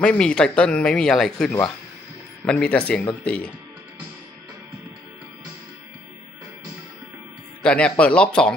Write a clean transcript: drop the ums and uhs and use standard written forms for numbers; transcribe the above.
ไม่มี title ไม่มีอะไรขึ้นวะ มันมีแต่เสียงดนตรี แต่เนี่ยเปิดรอบสอง